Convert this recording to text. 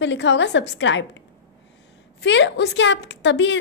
पे लिखा होगा सब्सक्राइब्ड। फिर उसके आप तभी।